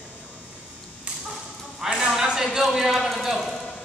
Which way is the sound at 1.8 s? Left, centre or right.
Centre.